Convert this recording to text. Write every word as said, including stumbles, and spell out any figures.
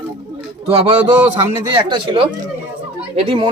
তো আপাতত সামনে দিয়ে একটা ছিল, এটি।